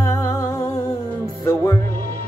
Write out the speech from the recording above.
The world.